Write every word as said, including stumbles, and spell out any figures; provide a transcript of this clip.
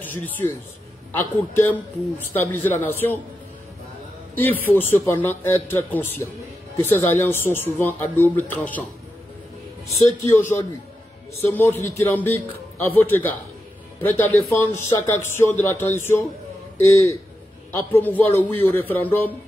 Judicieuse à court terme pour stabiliser la nation, il faut cependant être conscient que ces alliances sont souvent à double tranchant. Ceux qui aujourd'hui se montrent dithyrambiques à votre égard, prêts à défendre chaque action de la transition et à promouvoir le oui au référendum.